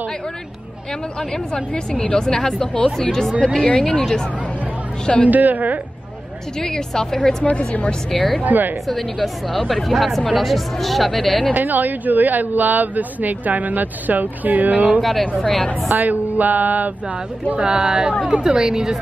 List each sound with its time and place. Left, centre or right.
1.5 s a woman's voice: centre
5.0 s a woman's voice: left
5.3 s speech: right
6.6 s speech: centre
7.4 s a woman's voice: left
8.1 s speech: centre
8.5 s speech: right
8.8 s a woman's voice: centre
11.5 s speech: right
15.0 s a woman's voice: centre
16.0 s speech: right; by 18.9 s centre